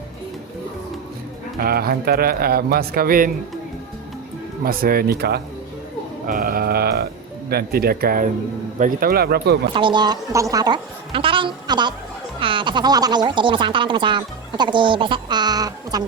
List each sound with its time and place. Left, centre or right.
1.5 s speech: right
4.6 s speech: right
9.7 s a woman's voice: centre